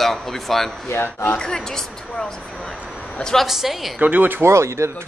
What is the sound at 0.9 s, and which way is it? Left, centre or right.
Speech, left.